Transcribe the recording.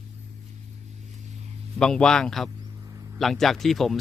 ว่างๆครับ หลังจากที่ผม